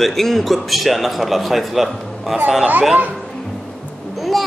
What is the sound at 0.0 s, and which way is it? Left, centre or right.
A child's voice, centre.